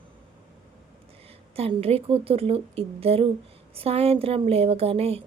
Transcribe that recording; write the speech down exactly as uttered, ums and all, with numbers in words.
తండ్రీ కూతుర్లు ఇద్దరూ సాయంత్రం లేవగానే.